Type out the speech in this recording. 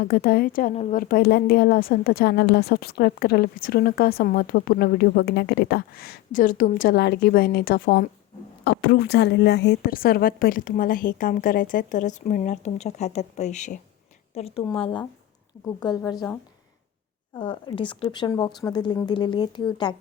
स्वागत आहे. चॅनलवर पहिल्यांदा आला असाल तर चॅनलला सबस्क्राईब करायला विसरू नका, असं महत्त्वपूर्ण व्हिडिओ बघण्याकरिता. जर तुमचा लाडकी बहिणीचा फॉर्म अप्रूव्ह झालेला आहे तर सर्वात पहिले तुम्हाला हे काम करायचं आहे, तरच मिळणार तुमच्या खात्यात पैसे. तर तुम्हाला गुगलवर जाऊन डिस्क्रिप्शन बॉक्समध्ये लिंक दिलेली आहे, ती टॅग.